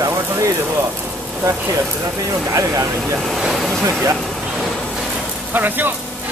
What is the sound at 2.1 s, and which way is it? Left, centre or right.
Speech, right.